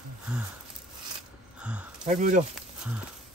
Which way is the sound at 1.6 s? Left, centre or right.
Centre.